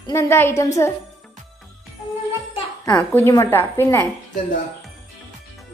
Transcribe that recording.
ഇന്നെന്താ ഐറ്റംസ്? ആ, കുഞ്ഞുമുട്ട. പിന്നെ? ഇതെന്താ?